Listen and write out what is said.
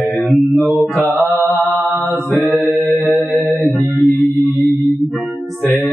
の風に。